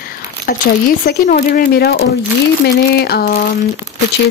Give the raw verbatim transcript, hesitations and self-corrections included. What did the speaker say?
अच्छा, ये second order है मेरा और ये मैंने परचेज़।